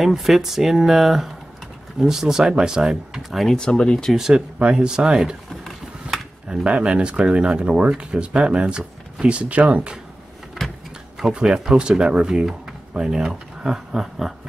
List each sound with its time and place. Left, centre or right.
0.0 s speech: centre
3.2 s speech: centre
3.5 s speech: centre
4.1 s speech: centre
4.6 s speech: centre
6.5 s speech: centre
11.4 s speech: centre